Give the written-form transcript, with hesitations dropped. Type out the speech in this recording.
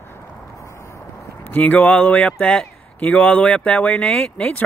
Can you go all the way up that? Can you go all the way up that way, Nate? Nate's